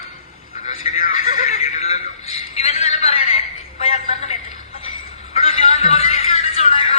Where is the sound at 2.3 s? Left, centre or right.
Left.